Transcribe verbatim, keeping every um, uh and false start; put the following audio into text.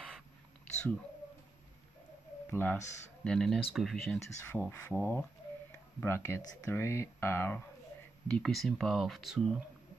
two plus, then the next coefficient is four, four bracket three r decreasing power of two.